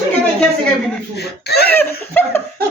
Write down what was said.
Gene kendine bir Tuğba.